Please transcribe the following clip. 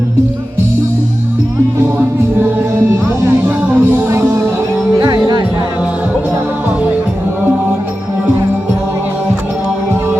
ได้ได้ได้